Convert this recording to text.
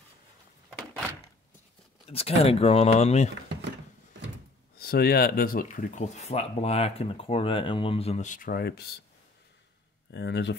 It's kind of growing on me. So yeah, it does look pretty cool. The flat black and the Corvette emblems and the stripes. And there's a